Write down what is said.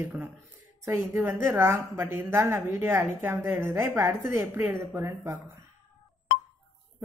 இருக்கணும். ஸோ இது வந்து ராங், பட் இருந்தாலும் நான் வீடியோ அழிக்காமல் தான் எழுதுகிறேன். இப்போ அடுத்தது எப்படி எழுத போகிறேன்னு பார்க்கலாம்.